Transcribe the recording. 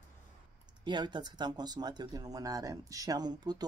Ia uitați cât am consumat eu din lumânare și am umplut-o.